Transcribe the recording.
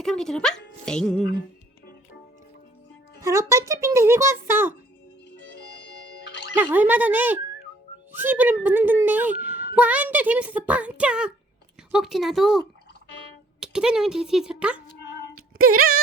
잠깐만 기다려봐. 땡. 바로 반짝핑 데리고 왔어. 나 얼마 전에 시부를 봤는데 완전 재밌어서 반짝. 혹시 나도 계단형이 될 수 있을까? 그럼.